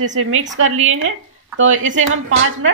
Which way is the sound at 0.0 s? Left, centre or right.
Right.